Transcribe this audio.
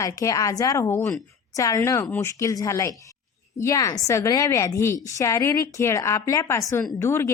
सारखे आजार होऊन चालणं मुश्किल झालंय. या सगळ्या व्याधी, शारीरिक खेळ आपल्यापासून दूर.